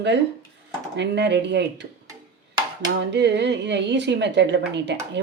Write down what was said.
பொங்கல் நல்லா ரெடி ஆயிட்டு. நான் வந்து இதை ஈஸி மெத்தடில் பண்ணிட்டேன்.